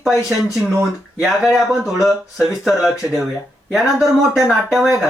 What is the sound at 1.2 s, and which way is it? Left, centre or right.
Speech, centre.